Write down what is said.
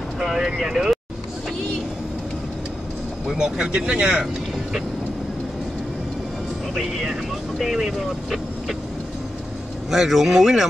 Nhà nước. 11 theo 9 đó nha. Đây ruộng muối nè.